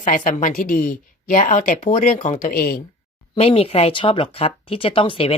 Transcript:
สายสัมพันธ์ที่ดี อย่าเอาแต่พูดเรื่องของตัวเอง ไม่มีใครชอบหรอกครับ ที่จะต้องเสียเว